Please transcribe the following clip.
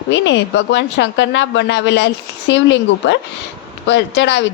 ભગવાન શંકરના બનાવેલા શિવલિંગ ઉપર ચડાવી.